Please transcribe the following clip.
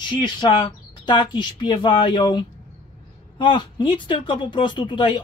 Cisza, ptaki śpiewają. O, nic, tylko po prostu tutaj